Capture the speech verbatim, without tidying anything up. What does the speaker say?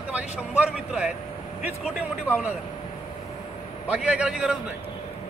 माझे शंभर मित्र आहेत, हीच खोटी मोठी भावना झाली. बाकी काय करायची गरज नाही.